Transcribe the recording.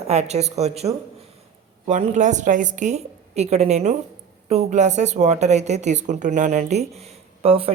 Add చేసుకోవచ్చు. 1 glass రైస్కి ఇక్కడ నేను 2 గ్లాసెస్ వాటర్ అయితే తీసుకుంటున్నానండి. పర్ఫెక్ట్.